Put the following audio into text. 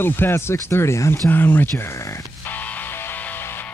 Little past 6:30. I'm Tom Richard.